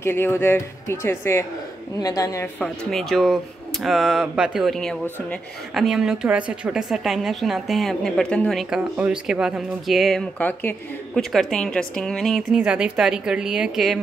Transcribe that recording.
के लिए उधर पीछे से मैदान अरफ़ात में जो बातें हो रही हैं वो सुनने। अभी हम लोग थोड़ा सा छोटा सा टाइम लैप्स बनाते हैं अपने बर्तन धोने का, और उसके बाद हम लोग ये मुका के कुछ करते हैं इंटरेस्टिंग। मैंने इतनी ज़्यादा इफ्तारी कर ली है कि।